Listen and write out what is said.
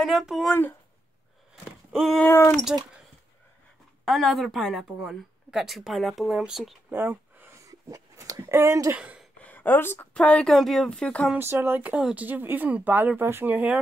Pineapple one and another pineapple one. I got two pineapple lamps now. And I was probably going to be a few comments that are like, oh, did you even bother brushing your hair?